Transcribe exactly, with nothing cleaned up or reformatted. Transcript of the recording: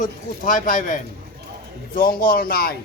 কোথায় পাইবেন? জঙ্গল নাই।